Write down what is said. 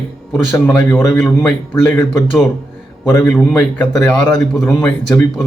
புருஷன் மனைவி உறவில் உண்மை, பிள்ளைகள் பெற்றோர் உறவில் உண்மை, கர்த்தரை ஆராதிப்பதில் உண்மை, ஜெபிப்பது.